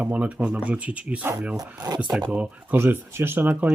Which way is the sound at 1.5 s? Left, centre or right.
Right.